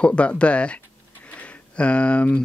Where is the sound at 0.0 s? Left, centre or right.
Left.